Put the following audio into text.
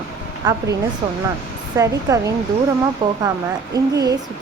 அப்படின்னு சொன்னான். சரி கவின், தூரமாக போகாமல் இங்கேயே சுற்றி.